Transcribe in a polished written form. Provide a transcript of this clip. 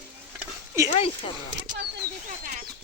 ওই।